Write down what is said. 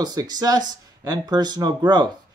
Success and personal growth.